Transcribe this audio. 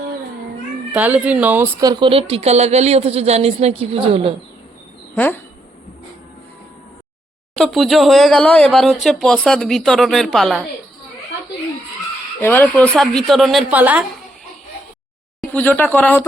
তাহলে তুই নমস্কার করে টিকা লাগালি, অথচ জানিস না কি পুজো হলো। হ্যাঁ, তো পুজো হয়ে গেল, এবার হচ্ছে প্রসাদ বিতরণের পালা। এবারে প্রসাদ বিতরণের পালা। পুজোটা করা হতো।